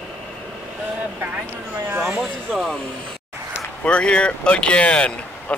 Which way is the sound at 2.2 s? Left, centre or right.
Centre.